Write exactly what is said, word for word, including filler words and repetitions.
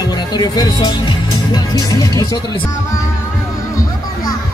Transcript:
Laboratorio Ferson. Nosotros les